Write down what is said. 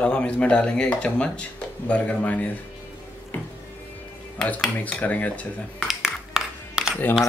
अब हम इसमें डालेंगे 1 चम्मच बर्गर मायोनीज और इसको मिक्स करेंगे अच्छे से। तो ये हमारा।